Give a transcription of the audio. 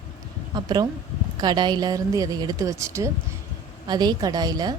அப்புறம் கடாயிலேருந்து அதை எடுத்து வச்சுட்டு அதே கடாயில்.